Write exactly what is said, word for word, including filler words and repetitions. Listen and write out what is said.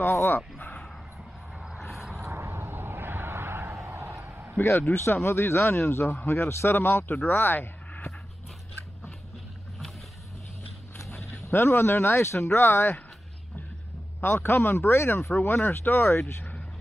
All up. We gotta do something with these onions though. We gotta set them out to dry. Then when they're nice and dry, I'll come and braid them for winter storage.